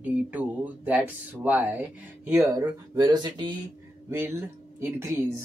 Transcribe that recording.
D2. That's why here velocity will increase.